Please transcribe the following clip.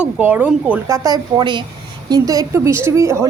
গরম কলকাতায় পড়ে, কিন্তু একটু বৃষ্টি হলে।